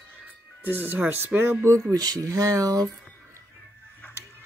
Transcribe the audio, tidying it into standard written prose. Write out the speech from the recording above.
This is her spell book, which she have.